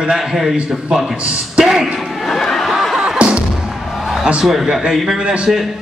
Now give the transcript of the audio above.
That hair used to fucking stink! I swear to God. Hey, you remember that shit?